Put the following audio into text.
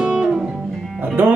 I don't.